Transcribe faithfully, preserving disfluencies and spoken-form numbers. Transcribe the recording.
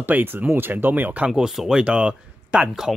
辈子目前都没有看过所谓的弹孔。